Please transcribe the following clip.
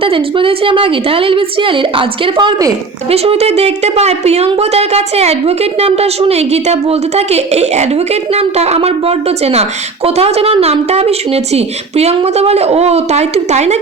দিয়েছি আমরা গীতা এলএলবি সিরিয়ালের আজকের পর্বে। শুরুতে দেখতে পাই প্রিয়ংবদার কাছে অ্যাডভোকেট নামটা শুনে গীতা বলতে থাকে, এই অ্যাডভোকেট নামটা আমার বড্ড চেনা, কোথাও যেন নামটা আমি শুনেছি। প্রিয়ংবদা বলে, ও তাই তো, তাই না?